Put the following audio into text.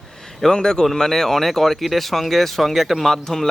এবং দেখুন মানে অনেক অর্কিডের সঙ্গে সঙ্গে একটা মাধ্যম।